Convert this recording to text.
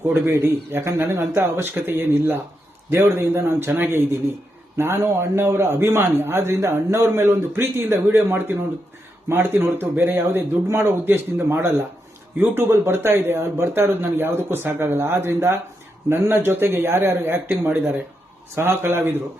ಕೊಡಬೇಡಿ. ಯಾಕಂದ್ರೆ ನನಗೆ ಅಂಥ ಅವಶ್ಯಕತೆ ಏನಿಲ್ಲ. ದೇವರ ದಯೆಯಿಂದ ನಾನು ಚೆನ್ನಾಗೇ ಇದ್ದೀನಿ. ನಾನು ಅಣ್ಣವರ ಅಭಿಮಾನಿ. ಆದ್ರಿಂದ ಅಣ್ಣವ್ರ ಮೇಲೆ ಒಂದು ಪ್ರೀತಿಯಿಂದ ವಿಡಿಯೋ ಮಾಡ್ತೀನಿ ಹೊರತು ಬೇರೆ ಯಾವುದೇ ದುಡ್ಡು ಮಾಡೋ ಉದ್ದೇಶದಿಂದ ಮಾಡಲ್ಲ. ಯೂಟ್ಯೂಬಲ್ಲಿ ಬರ್ತಾ ಇದೆ, ಅಲ್ಲಿ ಬರ್ತಾ ಇರೋದು ನನಗೆ ಯಾವುದಕ್ಕೂ ಸಾಕಾಗಲ್ಲ. ಆದ್ರಿಂದ ನನ್ನ ಜೊತೆಗೆ ಯಾರ್ಯಾರು ಆ್ಯಕ್ಟಿಂಗ್ ಮಾಡಿದ್ದಾರೆ ಸಹ ಕಲಾವಿದರು.